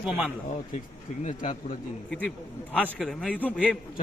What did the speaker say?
मानला. हो, थिकनेस 4 फुटाची. किती फास्ट केलं म्हणजे इथून हे.